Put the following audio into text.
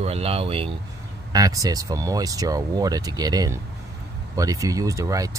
You're allowing access for moisture or water to get in. But if you use the right